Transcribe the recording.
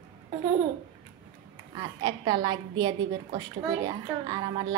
আর একটা লাইক দিয়ে দিবেন কষ্ট করে। আর আমার।